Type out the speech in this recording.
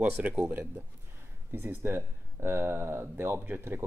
Was recovered. This is the object.